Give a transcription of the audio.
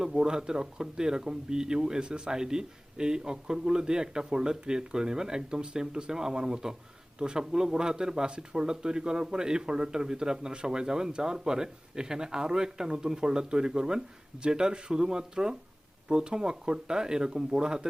বড় হাতের অক্ষর দিয়ে এরকম BUSSID এই অক্ষরগুলো দিয়ে একটা ফোল্ডার ক্রিয়েট করে নেবেন, একদম same to same আমার মতো। তো সবগুলো বড় হাতের বাসিট ফোল্ডার তৈরি করার পরে এই ফোল্ডারটার ভিতরে আপনারা সবাই যাবেন। যাওয়ার পরে এখানে আরও একটা নতুন ফোল্ডার তৈরি করবেন, যেটার শুধুমাত্র প্রথম অক্ষরটা এরকম বড় হাতের।